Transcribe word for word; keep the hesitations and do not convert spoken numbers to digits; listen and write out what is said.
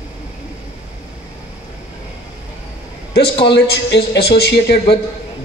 This college is associated with